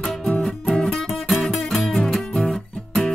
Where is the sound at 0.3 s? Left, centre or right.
Left.